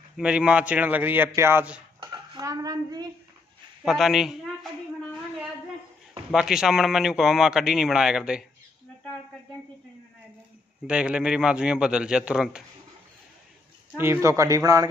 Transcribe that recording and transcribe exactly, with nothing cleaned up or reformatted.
मेरी माँ चिड़न लग रही है प्याज। राम राम जी। पता नहीं। कढ़ी बनावांगे आज। बाकी सामने मैं न्यू कहूँ माँ कढ़ी नहीं बनाया करते। लटाल कर दें, चटनी बना देंगे। देख ले मेरी माँ जुए बदल जाए तुरंत। ईब तो कढ़ी बनाने।